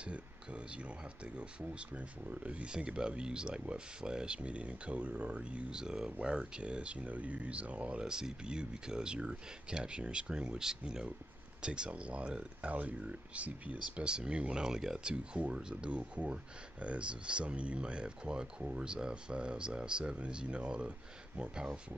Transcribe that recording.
Tip, because you don't have to go full screen for it. If you think about, if you use like what Flash Media Encoder or use a Wirecast, you know, you're using all that CPU because you're capturing your screen, which, you know, takes a lot of out of your CPU, especially me when I only got two cores, a dual core. As if some of you might have quad cores, i5s, i7s, you know, all the more powerful.